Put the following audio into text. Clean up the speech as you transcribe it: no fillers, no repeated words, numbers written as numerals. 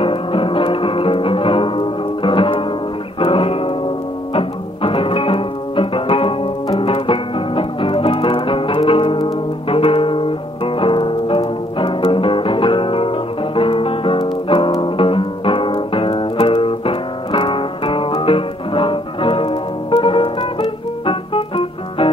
(no speech)